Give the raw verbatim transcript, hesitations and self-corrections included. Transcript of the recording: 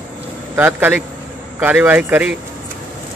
તાત્કાલિક કાર્યવાહી કરી.